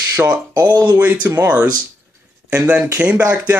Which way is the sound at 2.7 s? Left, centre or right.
Centre.